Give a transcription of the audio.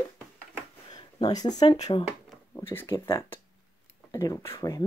Nice and central. We'll just give that a little trim.